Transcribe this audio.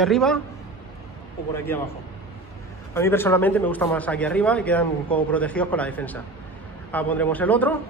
Arriba o por aquí abajo. A mí personalmente me gusta más aquí arriba y quedan como protegidos con la defensa. Ahora pondremos el otro.